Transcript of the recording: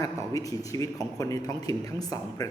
ต่อวิถีชีวิตของคนในท้องถิ่นทั้งสองประ